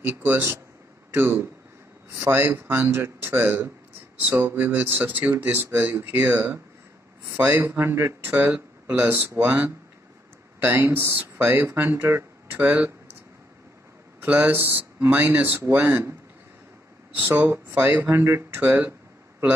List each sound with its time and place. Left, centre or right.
0.0 s speech: right
10.6 s speech: right
14.2 s speech: right
17.1 s speech: right